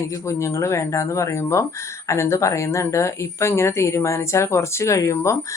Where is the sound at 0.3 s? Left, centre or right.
Left.